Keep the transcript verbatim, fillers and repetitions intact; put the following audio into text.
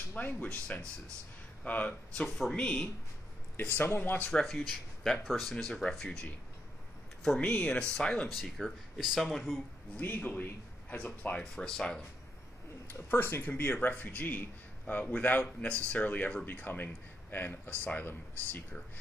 Language senses. Uh, so for me, if someone wants refuge, that person is a refugee. For me, an asylum seeker is someone who legally has applied for asylum. A person can be a refugee uh, without necessarily ever becoming an asylum seeker.